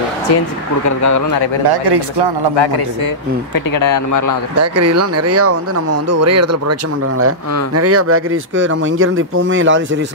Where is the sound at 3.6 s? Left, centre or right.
Left.